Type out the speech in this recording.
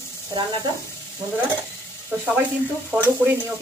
রান্নাটা বন্ধুরা। তো সবাই কিন্তু ফলো করে নিও।